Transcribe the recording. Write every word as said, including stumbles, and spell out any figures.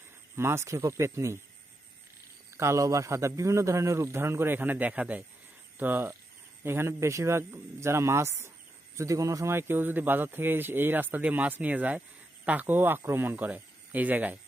মাছ খেকো পেতনি, কালো বা সাদা বিভিন্ন ধরনের রূপ ধারণ করে এখানে দেখা দেয়। তো এখানে বেশিরভাগ যারা মাছ, যদি কোনো সময় কেউ যদি বাজার থেকে এই- এই রাস্তা দিয়ে মাছ নিয়ে যায়, তাকেও আক্রমণ করে এই জায়গায়।